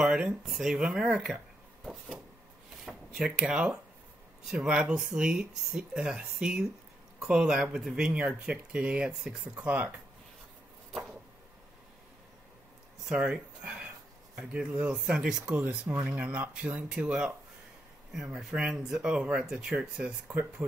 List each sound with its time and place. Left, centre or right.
0.0 s a sound: centre
0.5 s speech: centre
3.1 s speech: centre
9.6 s speech: right
13.0 s speech: centre
14.7 s speech: right
15.0 s speech: centre
20.2 s speech: right